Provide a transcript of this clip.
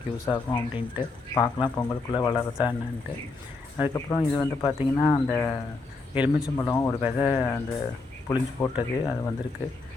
Use ஆகும் அப்படின்ட்டு பார்க்கலாம், பொங்கலுக்குள்ளே வளருதா என்னன்ட்டு. அதுக்கப்புறம் இது வந்து பார்த்திங்கன்னா அந்த எலுமிச்சம்பழம் ஒரு விதை அந்த புழிஞ்சு போட்டது அது வந்திருக்கு.